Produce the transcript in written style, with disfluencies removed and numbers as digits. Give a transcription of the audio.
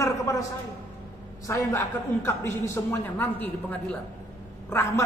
Kepada saya. Saya nggak akan ungkap di sini semuanya, nanti di pengadilan. Rahmat.